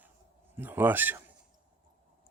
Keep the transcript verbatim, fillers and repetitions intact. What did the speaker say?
No właśnie.